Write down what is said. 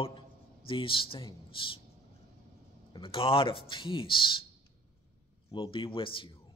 These things, and the God of peace will be with you.